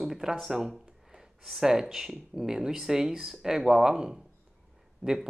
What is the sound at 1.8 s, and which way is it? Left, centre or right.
Speech, centre.